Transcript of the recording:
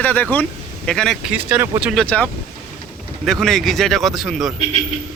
এটা দেখুন, এখানে খ্রিস্টানের প্রচণ্ড চাপ। দেখুন এই গির্জাটা কত সুন্দর।